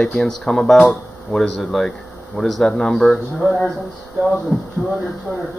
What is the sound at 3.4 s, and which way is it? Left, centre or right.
Speech, left.